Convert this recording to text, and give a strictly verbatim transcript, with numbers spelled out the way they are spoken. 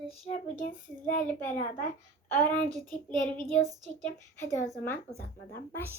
Arkadaşlar, bugün sizlerle beraber öğrenci tipleri videosu çekeceğim. Hadi o zaman uzatmadan başlayalım.